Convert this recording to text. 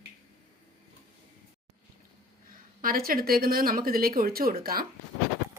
അരച്ചെടുത്തേക്കുന്നത് നമുക്കിതിലേക്ക് ഒഴിച്ചു കൊടുക്കാം.